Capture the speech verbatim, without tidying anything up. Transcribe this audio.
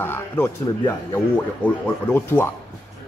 Ɛna ɔkyerɛ baabi a yɛwo ɔde wo to a.